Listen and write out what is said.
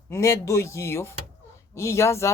Не доїв. І я зараз.